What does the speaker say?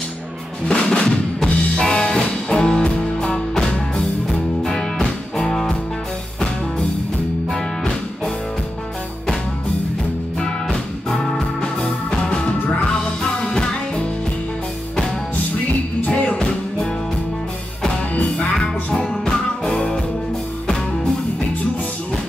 Driving all night, sleeping till noon. If I was home tomorrow, it wouldn't be too soon.